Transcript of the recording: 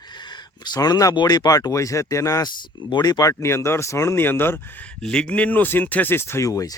શણના body part હોય છે, તેના બોડી પાર્ટની અંદર, શણની અંદર લિગ્નિનનું સિન્થેસિસ થયું હોય છે.